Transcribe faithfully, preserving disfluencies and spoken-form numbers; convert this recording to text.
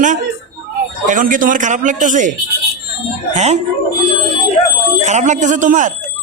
না? এখন কি তোমার খারাপ লাগতেছে? হ্যাঁ, খারাপ লাগতেছে তোমার?